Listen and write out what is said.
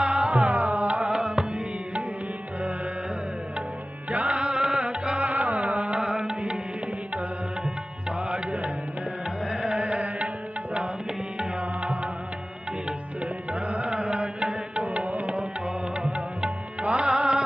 میت جا کا میت ساجن ہے سوامیاں، تس جن کو۔